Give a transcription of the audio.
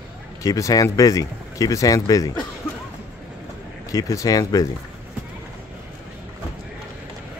Keep his hands busy. Keep his hands busy. Keep his hands busy.